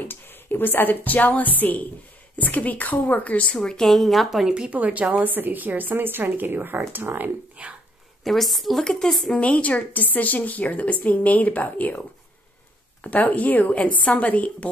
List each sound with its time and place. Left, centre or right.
0.1 s a woman's voice: left; by 4.5 s centre
4.5 s speech: centre
4.7 s a woman's voice: right
7.6 s a woman's voice: centre
8.2 s a woman's voice: centre
9.4 s a woman's voice: left
13.0 s a woman's voice: left